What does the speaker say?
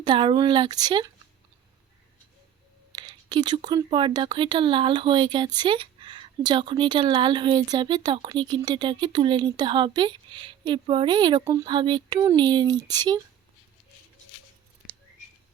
দারুণ লাগছে। কিছুক্ষণ পর দেখো এটা লাল হয়ে গেছে। যখন এটা লাল হয়ে যাবে তখনই কিন্তু এটাকে তুলে নিতে হবে। এরপরে এরকমভাবে একটু নেড়ে নিচ্ছি।